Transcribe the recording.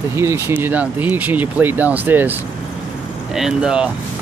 The heat exchanger plate downstairs, and